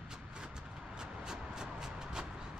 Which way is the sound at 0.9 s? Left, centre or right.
Centre.